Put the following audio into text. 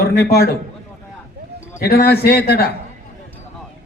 Dornipadu. Kitana Setata.